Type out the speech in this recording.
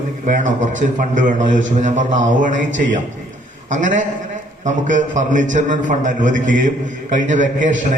വേണോ, കുറച്ച് ഫണ്ട് വേണോ ചോദിച്ചപ്പോൾ ഞാൻ പറഞ്ഞു ആവുകയാണെങ്കിൽ ചെയ്യാം. അങ്ങനെ നമുക്ക് ഫർണിച്ചറിനൊരു ഫണ്ട് അനുവദിക്കുകയും കഴിഞ്ഞ വെക്കേഷൻ.